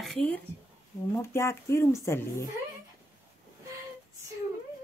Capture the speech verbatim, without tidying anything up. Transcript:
أخير ومبدعة كتير ومسلية.